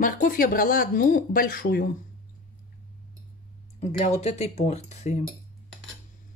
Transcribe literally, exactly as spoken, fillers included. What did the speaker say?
Морковь я брала одну большую для вот этой порции.